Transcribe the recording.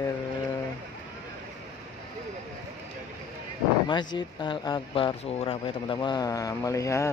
Masjid Al-Akbar Surabaya teman-teman, melihat.